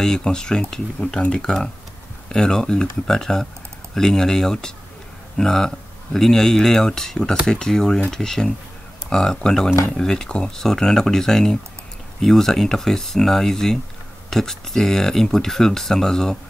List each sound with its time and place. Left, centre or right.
0.0 s speech: centre